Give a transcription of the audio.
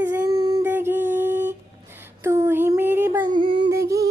जिंदगी, तू ही मेरी बंदगी।